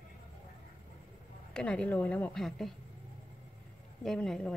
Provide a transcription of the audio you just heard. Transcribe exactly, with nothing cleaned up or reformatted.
Cái này đi lùi lại một hạt đi. Dây bên này lùi.